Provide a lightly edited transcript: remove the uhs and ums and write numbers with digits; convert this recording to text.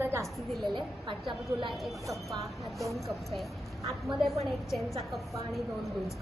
जास्ती दिलेले आहेत. पाठच्या बाजूला एक कप्पा, दोन कप्पे, आतमध्ये पण एक चेनचा कप्पा आणि दोन लूज.